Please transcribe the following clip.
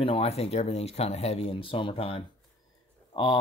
Even though I think everything's kind of heavy in the summertime.